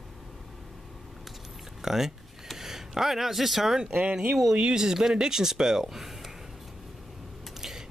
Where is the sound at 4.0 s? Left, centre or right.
Right; by 6.3 s centre.